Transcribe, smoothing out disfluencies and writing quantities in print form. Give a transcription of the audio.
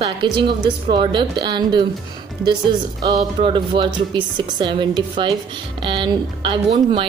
Packaging of this product, and this is a product worth rupees 675, and I won't mind.